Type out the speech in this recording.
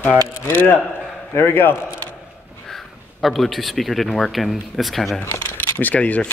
All right, hit it up. There we go. Our Bluetooth speaker didn't work and it's kind of, we just got to use our